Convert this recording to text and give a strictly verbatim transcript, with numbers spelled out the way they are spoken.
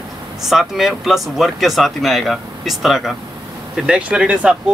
साथ में plus work के साथ में आएगा इस तरह का। फिर नेक्स्ट वेराइटीज आपको।